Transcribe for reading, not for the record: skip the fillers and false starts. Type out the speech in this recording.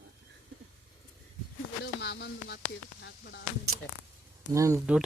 ಬಿಡು ಮಾಮಂದು ಮತ್ತೆ ಇದಕ್ಕೆ ಹಾಕ್ಬೇಡ. ನಾನು ಡ್ಯೂಟಿ.